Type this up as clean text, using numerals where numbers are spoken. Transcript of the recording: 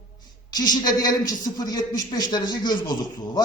Kişide diyelim ki 0,75 derece göz bozukluğu var.